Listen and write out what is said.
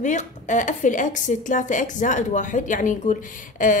F ال x 3 x زائد 1، يعني يقول.